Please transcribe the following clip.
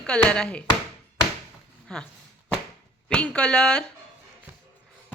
Colour आहे. हां, pink colour.